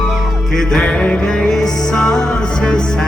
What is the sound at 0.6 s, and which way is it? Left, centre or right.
Music, centre.